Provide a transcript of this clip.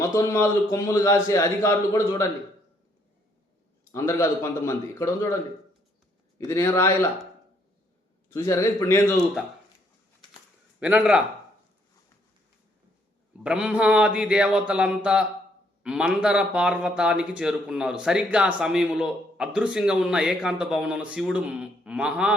మతోన్మాదులు కొమ్ములు కాసే అధికారులు కూడా చూడండి, అందరు కాదు కొంతమంది. ఇక్కడ ఉంది చూడండి, ఇది నేను రాయలా, చూశారుగా. ఇప్పుడు నేను చదువుతా, వినండిరా. బ్రహ్మాది దేవతలంతా మందర పర్వతానికి చేరుకున్నారు. సరిగ్గా ఆ సమయంలో అదృశ్యంగా ఉన్న ఏకాంత భవనంలో శివుడు మహా